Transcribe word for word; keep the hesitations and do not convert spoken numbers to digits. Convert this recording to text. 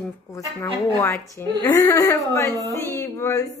Вкусно, очень. Спасибо.